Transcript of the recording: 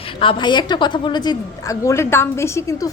ভাই একটা কথা বললো যে গোল্ডের দাম বেশি কিন্তু।